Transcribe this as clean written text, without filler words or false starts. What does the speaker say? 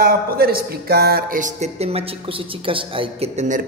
Para poder explicar este tema, chicos y chicas, hay que tener